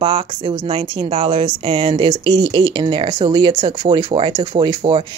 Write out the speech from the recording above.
box. It was $19 and it was 88 in there. So Leah took 44. I took 44.